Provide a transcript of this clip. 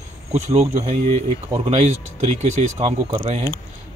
कुछ लोग जो हैं ये एक ऑर्गेनाइज्ड तरीके से इस काम को कर रहे हैं।